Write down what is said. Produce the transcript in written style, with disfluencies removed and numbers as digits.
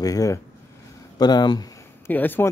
Over here. But yeah, I just want.